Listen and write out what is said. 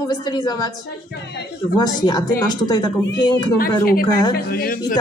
Wystylizować. No właśnie, a ty masz tutaj taką piękną perukę i